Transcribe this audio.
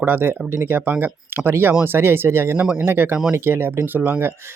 கூடாது அப்படின்னு கேட்பாங்க. அப்போ ரியாவும் சரி ஐஸ்வர்யா, என்ன கேட்கணுமோ நீ கேளு அப்படின்னு சொல்லுவாங்க.